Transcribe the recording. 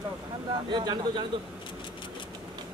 ए जाने दो, जाने दो।